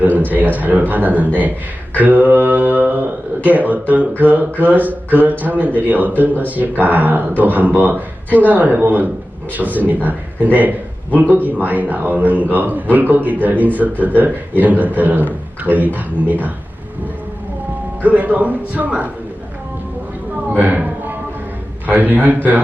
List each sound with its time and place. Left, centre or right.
0.3 s speech: right
2.0 s mantra: right
3.4 s speech: right
18.0 s speech: right
20.6 s a woman's voice: right